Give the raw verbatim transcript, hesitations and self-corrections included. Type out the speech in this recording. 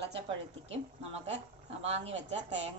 തിളച്ചപ്പോഴത്തേക്കും നമുക്ക് വാങ്ങി വെച്ച തേങ്ങ.